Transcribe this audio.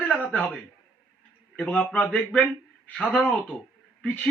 লাগাতে হবে। এবং আপনারা দেখবেন সাধারণত পিছিয়ে।